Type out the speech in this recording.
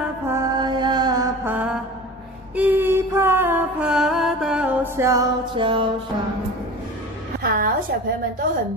爬呀爬，一爬爬到小桥上。好，小朋友们都很。